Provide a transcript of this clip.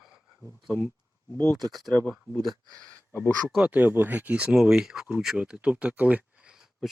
Там болтик треба буде або шукати, або якийсь новий вкручувати. Тобто, коли